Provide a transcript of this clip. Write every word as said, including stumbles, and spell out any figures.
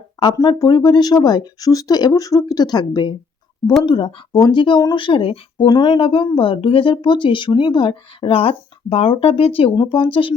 আপনার পরিবারের সবাই সুস্থ এবং সুরক্ষিত থাকবে। বন্ধুরা, পঞ্জিকা অনুসারে পনেরোই নভেম্বর দুই হাজার পঁচিশ শনিবার রাত বারোটা বেজে উনপঞ্চাশ।